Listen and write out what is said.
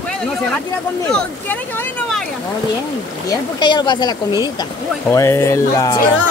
No se va a tirar conmigo. No, ¿quiere que vaya o no vaya? No, bien, bien, porque ella lo va a hacer la comidita. Hola.